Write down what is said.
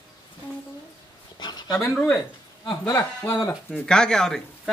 Taben ruwe? Dola, wa dola. Kage auri.